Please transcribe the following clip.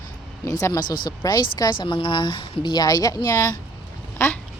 Minsan masusurprise ka sa mga biyaya niya. Ah,